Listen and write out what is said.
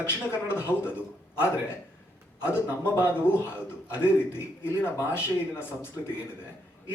ದಕ್ಷಿಣ ಕನ್ನಡದ ಹೌದದು, ಆದ್ರೆ ಅದು ನಮ್ಮ ಭಾಗವೂ ಹೌದು. ಅದೇ ರೀತಿ ಇಲ್ಲಿನ ಭಾಷೆ, ಇಲ್ಲಿನ ಸಂಸ್ಕೃತಿ ಏನಿದೆ.